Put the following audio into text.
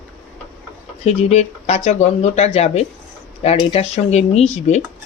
খেজুরের কাঁচা গন্ধটা যাবে আর এটার সঙ্গে মিশবে।